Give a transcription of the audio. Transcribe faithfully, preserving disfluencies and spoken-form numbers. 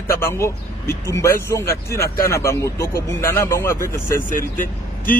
Bango bitumba ezonga ntina ka na bango, tokobunda na bango avec sincérité ti.